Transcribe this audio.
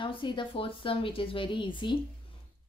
Now see the fourth sum, which is very easy.